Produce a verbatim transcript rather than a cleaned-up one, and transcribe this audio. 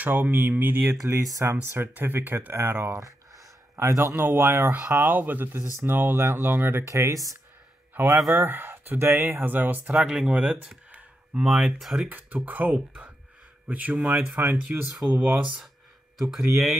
Show me immediately some certificate error. I don't know why or how, but this is no longer the case. However, today, as I was struggling with it, my trick to cope, which you might find useful, was to create